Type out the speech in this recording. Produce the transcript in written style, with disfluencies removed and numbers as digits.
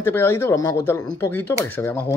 Este pegadito, lo vamos a cortar un poquito para que se vea más bonito.